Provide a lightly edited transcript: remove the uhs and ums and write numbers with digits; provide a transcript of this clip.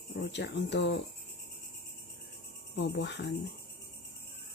Rojak untuk buah-buahan.